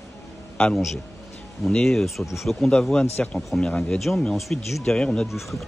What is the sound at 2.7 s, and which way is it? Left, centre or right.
Speech, centre.